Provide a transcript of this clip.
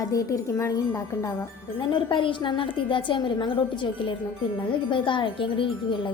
ആദ്യമായിട്ട് ഇരിക്കുമ്പോഴാണെങ്കിൽ ഉണ്ടാക്കുന്നുണ്ടാവുക. പിന്നെ തന്നെ ഒരു പരീക്ഷണം നടത്തിയത് ആ ചെമരും അങ്ങോട്ട് ഒട്ടിച്ച് നോക്കില്ലായിരുന്നു. പിന്നെ നോക്കിയപ്പോൾ താഴേക്ക് അങ്ങോട്ട് ഇരിക്കുകയുള്ളത്.